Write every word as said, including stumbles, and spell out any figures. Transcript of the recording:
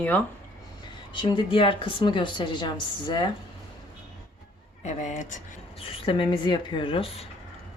Şimdi diğer kısmı göstereceğim size. Evet. Süslememizi yapıyoruz.